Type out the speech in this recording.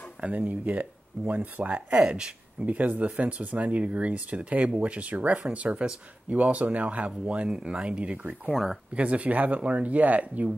And then you get one flat edge. And because the fence was 90 degrees to the table, which is your reference surface, you also now have one 90-degree corner. Because if you haven't learned yet, you